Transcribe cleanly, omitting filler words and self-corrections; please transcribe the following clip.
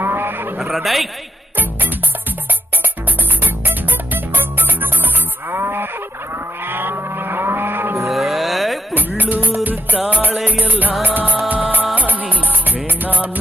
அட்ரடை. ஏய், புள்ளூர் காளையெல்லாம் நீ வேணாம்.